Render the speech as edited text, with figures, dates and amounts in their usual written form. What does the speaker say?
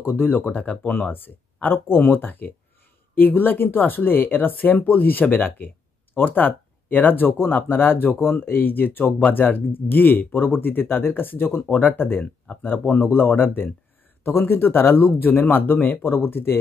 2 লক্ষ টাকার পণ্য আছে, আরও কমও থাকে। এগুলা কিন্তু আসলে এরা স্যাম্পল হিসাবে রাখে। অর্থাৎ এরা যখন আপনারা যখন এই যে চকবাজার গিয়ে পরবর্তীতে তাদের কাছে যখন অর্ডারটা দেন, আপনারা পণ্যগুলো অর্ডার দেন, তখন কিন্তু তারা লোকজনের মাধ্যমে পরবর্তীতে